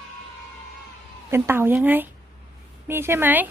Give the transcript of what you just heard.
เป็นเต่ายังไง นี่ใช่ไหม